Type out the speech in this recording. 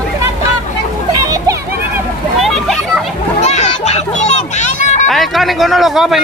Ayo kok ning kono lho kok.